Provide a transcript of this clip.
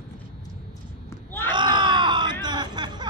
What the?